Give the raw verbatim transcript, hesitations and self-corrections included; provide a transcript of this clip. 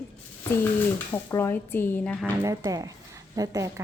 จี หกร้อย จี นะคะ แล้วแต่แล้วแต่